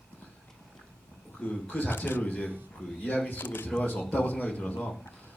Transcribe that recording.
그 자체로 이제 그 이야기 속에 들어갈 수 없다고 생각이 들어서.